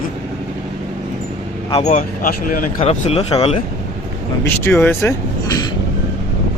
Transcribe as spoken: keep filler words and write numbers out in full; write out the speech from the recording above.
আবহাওয়া আসলে অনেক খারাপ ছিল সকালে, বৃষ্টিও হয়েছে।